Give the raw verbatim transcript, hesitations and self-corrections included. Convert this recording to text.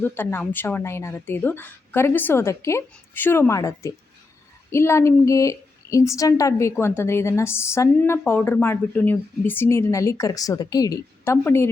ತನ್ನ ಅಂಶವನ್ನು ಏನಾಗುತ್ತೆ, ಇದು ಕರಗಿಸೋದಕ್ಕೆ ಶುರು ಮಾಡುತ್ತೆ. ಇಲ್ಲ ನಿಮಗೆ ಇನ್ಸ್ಟಂಟ್ ಆಗಬೇಕು ಅಂತಂದರೆ ಇದನ್ನು ಸಣ್ಣ ಪೌಡ್ರ್ ಮಾಡಿಬಿಟ್ಟು ನೀವು ಬಿಸಿ ನೀರಿನಲ್ಲಿ ಕರಗಿಸೋದಕ್ಕೆ ಇಡಿ. ತಂಪು ನೀರಿನ.